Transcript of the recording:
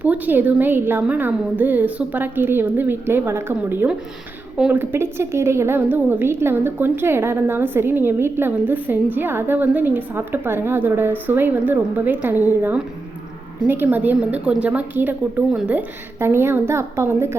பூச்சி எதுவுமே இல்லாமல் நாம் வந்து சூப்பராக கீரையை வந்து வீட்டிலே வளர்க்க முடியும். உங்களுக்கு பிடிச்ச கீரைகளை வந்து உங்கள் வீட்டில் வந்து கொஞ்சம் இடம் இருந்தாலும் சரி, நீங்கள் வீட்டில் வந்து செஞ்சு அதை வந்து நீங்கள் சாப்பிட்டு பாருங்கள். அதோட சுவை வந்து ரொம்பவே தனி தான். இன்றைக்கி மதியம் வந்து கொஞ்சமாக கீரை கூட்டும் வந்து தனியாக வந்து அப்பா வந்து.